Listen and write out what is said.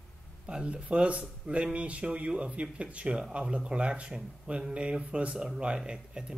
But first, let me show you a few pictures of the collection when they first arrived at.